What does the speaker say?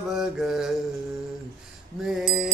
बगल में।